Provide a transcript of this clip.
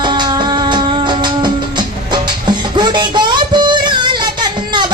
గుడి గోపురాల కన్న.